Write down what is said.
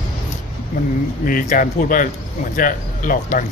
มันมีการพูดว่าเหมือนจะหลอกต่าง